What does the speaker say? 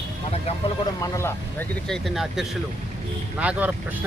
మన గంపలగూడెం మండల రజక చైతన్య అధ్యక్షులు నాగవరపు కృష్ణ.